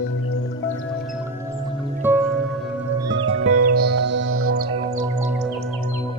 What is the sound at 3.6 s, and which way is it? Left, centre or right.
Music, right.